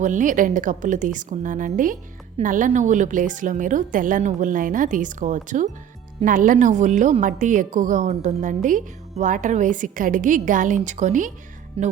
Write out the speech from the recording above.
నువ్వుల్ని 2 కప్పులు తీసుకున్నానండి. నల్ల నువ్వుల ప్లేస్లో మీరు తెల్ల నువ్వులనైనా తీసుకోవచ్చు. నల్ల నువ్వుల్లో మట్టి ఎక్కువగా ఉంటుందండి. వాటర్ వేసి కడిగి గాలించుకొని.